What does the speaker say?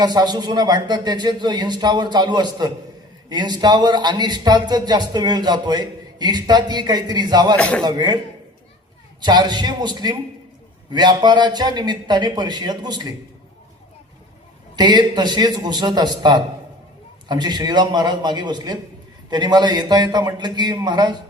सासू सुना भांडतात त्याचेच इन्स्टावर चालू असतं. इन्स्टावर अनिष्टाच जास्त वेळ जातोय, इष्टातही काहीतरी जावा त्यातला वेळ. 400 मुस्लिम व्यापाराच्या निमित्ताने पर्शियात घुसले. ते तसेच घुसत असतात. आमचे श्रीराम महाराज मागे बसलेत, त्यांनी मला येता येता म्हटलं की महाराज.